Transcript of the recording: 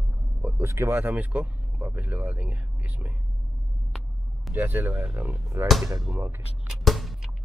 और उसके बाद हम इसको वापस लगा देंगे इसमें, जैसे लगाया था हमने, राइट की साइड घुमा के।